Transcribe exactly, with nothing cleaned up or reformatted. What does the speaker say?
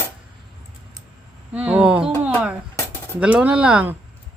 Oh. Hmm, Two more. Dalawa na lang.